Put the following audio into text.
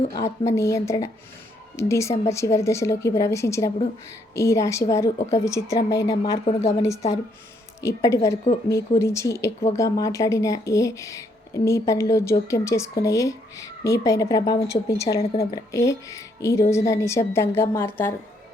ఆత్మ నియంత్రణ. డిసెంబర్ చివరి దశలోకి ప్రవేశించినప్పుడు ఈ రాశివారు ఒక విచిత్రమైన మార్పును గమనిస్తారు. ఇప్పటి వరకు మీ గురించి ఎక్కువగా మాట్లాడిన మీ పనిలో జోక్యం చేసుకునే మీ పైన ప్రభావం చూపించాలనుకున్న ఈ రోజున నిశ్శబ్దంగా మారతారు.